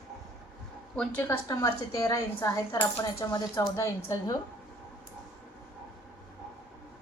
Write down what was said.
उंची कस्टमरची 13 इंच आहे, तर आपण याच्यामध्ये 14 इंच घेऊ.